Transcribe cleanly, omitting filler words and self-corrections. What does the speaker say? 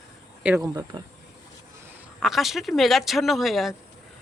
এরকম ব্যাপার। আকাশটা একটু মেঘাচ্ছন্ন হয়ে আছে।